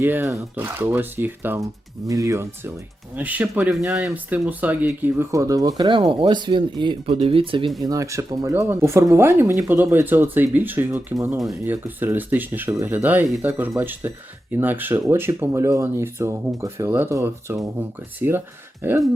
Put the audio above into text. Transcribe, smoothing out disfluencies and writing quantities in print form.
Є, тобто ось їх там мільйон цілий. Ще порівняємо з тим Усагі, який виходив окремо. Ось він, і подивіться, він інакше помальований. По фарбуванню мені подобається оцей більше, його кімоно якось реалістичніше виглядає. І також, бачите, інакше очі помальовані, в цього гумка фіолетова, в цього гумка сіра. Я